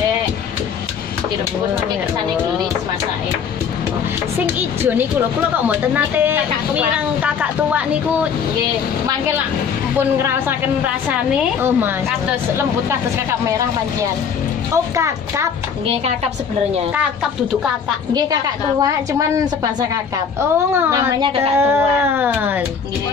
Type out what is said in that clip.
Direbus mangke kersane gelis masake. Sing ijo niku lho, kula kok mboten nate mireng kakak tua niku. Nggih, mangke lak pun ngraosaken rasane. Oh, Mas. Kados lembut kados kakak merah pancen. Oh, kakap. Nggih, kakap sebenarnya. Kakap duduk kakak. Nggih, kakak tua, cuman sebangsa kakap. Oh, ngoten. Namanya kakak tua. Nggih.